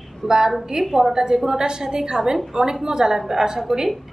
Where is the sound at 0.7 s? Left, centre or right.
Centre.